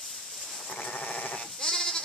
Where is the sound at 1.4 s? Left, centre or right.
Centre.